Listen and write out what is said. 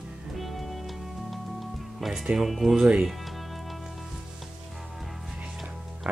Mas tem alguns aí.